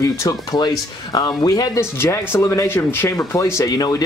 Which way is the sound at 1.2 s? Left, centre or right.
Left.